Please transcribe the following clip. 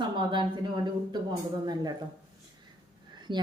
സമാധാനത്തിന് വേണ്ടി വിട്ടു പോകേണ്ടതൊന്നല്ല കേട്ടോ.